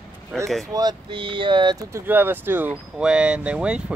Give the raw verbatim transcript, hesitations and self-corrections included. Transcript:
Okay. This is what the uh, tuk-tuk drivers do when they wait for.